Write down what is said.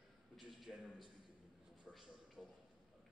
which is generally speaking when people first started talking about.